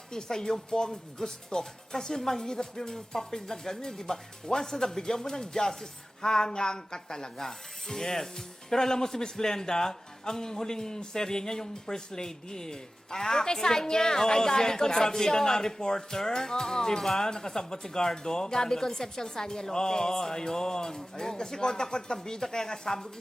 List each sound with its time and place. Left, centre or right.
0.1 s speech: left
17.0 s speech: centre
17.2 s speech: centre